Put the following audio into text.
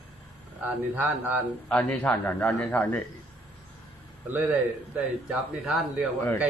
อ่านนิทาน อ่าน อ่านนิทานนั่น อ่านนิทานนี่ ก็เลยได้จับนิทานเรื่องว่า ไก่